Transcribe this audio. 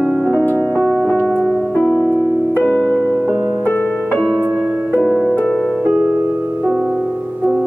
(no speech)